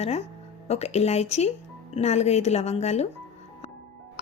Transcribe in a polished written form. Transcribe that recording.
ఒక ఇలాచీ, 4-5 లవంగాలు.